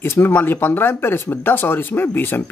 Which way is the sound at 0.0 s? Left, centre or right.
Left.